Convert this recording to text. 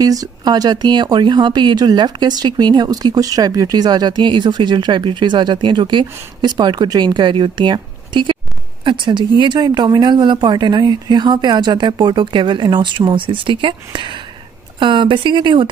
आ जाती हैं और यहाँ पे ये जो left gastric when है उसकी कुछ ट्राइब्यूटरीज आ जाती हैं, इसोफेजियल ट्राइब्यूटरीज आ जाती हैं जो कि इस पार्ट को ड्रेन कर रही होती हैं, ठीक है। अच्छा जी, ये जो एब्डोमिनल वाला पार्ट है ना, यहाँ पे आ जाता है पोर्टोकेवल एनास्टोमोसिस, ठीक है। बेसिकली होता